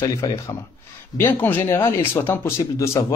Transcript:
للخمر. Bien qu'en général il soit impossible de savoir.